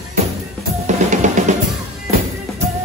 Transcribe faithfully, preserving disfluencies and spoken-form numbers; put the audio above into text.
(no speech)